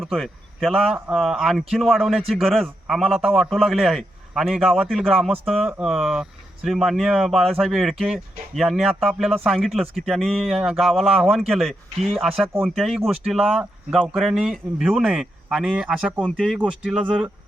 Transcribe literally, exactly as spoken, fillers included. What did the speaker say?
करतोय त्याला अ, आणखीन वाढवण्याची गरज आम्हाला आता वाटू लागली आहे. आणि गावातील ग्रामस्थ अ, श्री माननीय बाळासाहेब येडके यांनी आता आपल्याला सांगितलंच की त्यांनी अ, गावाला आव्हान केलं आहे की अशा कोणत्याही गोष्टीला गावकऱ्यांनी भिवू नये आणि अशा कोणत्याही गोष्टीला जर.